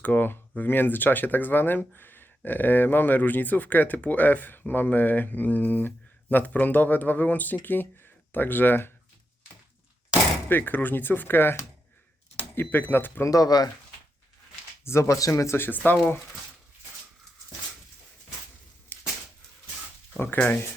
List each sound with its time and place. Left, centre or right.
0.0 s speech: left
10.5 s speech: left
13.2 s speech: left
14.8 s speech: left
18.9 s a sound: left
20.1 s speech: left